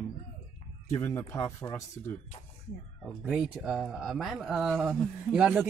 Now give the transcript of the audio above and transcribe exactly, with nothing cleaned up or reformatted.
Given the path for us to do. Oh, great, uh, uh, ma'am. Uh, you are looking.